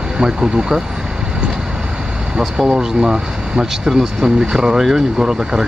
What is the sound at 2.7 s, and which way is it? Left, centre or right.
Speech, centre.